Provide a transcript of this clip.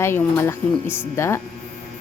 Yung malaking isda.